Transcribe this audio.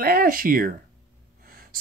Last year.